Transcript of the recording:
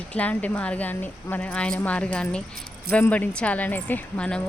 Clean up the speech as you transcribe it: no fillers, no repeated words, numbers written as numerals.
ఇట్లాంటి మార్గాన్ని, మన ఆయన మార్గాన్ని వెంబడించాలని అయితే మనము.